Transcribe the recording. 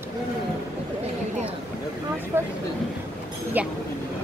Yeah.